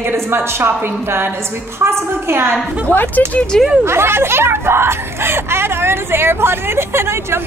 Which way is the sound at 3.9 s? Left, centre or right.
Right.